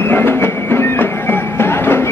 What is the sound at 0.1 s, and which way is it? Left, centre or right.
Music, left.